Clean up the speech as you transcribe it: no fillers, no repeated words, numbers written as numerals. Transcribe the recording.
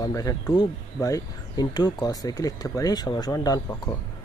আমরা এখানে 2 by into cos একে লিখতে পারি সমান সমান ডান পক্ষ।